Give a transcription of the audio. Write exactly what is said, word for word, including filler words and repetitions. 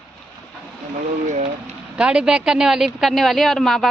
गाड़ी बैक करने वाली करने वाली और माँ बाप।